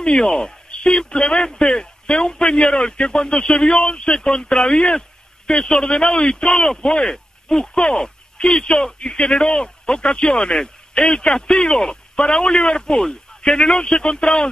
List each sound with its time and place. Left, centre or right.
0.0 s speech: centre
0.3 s speech: centre
0.7 s speech: left